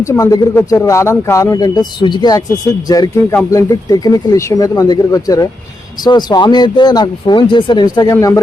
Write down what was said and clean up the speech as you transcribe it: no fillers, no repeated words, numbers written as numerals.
మన దగ్గరికి వచ్చారు. రావడానికి కారణం ఏంటంటే Suzuki Access jerking complaint technical issue మీద మన దగ్గరికి వచ్చారు. సో స్వామి అయితే నాకు ఫోన్ చేశారు, ఇన్స్టాగ్రామ్ నెంబర్.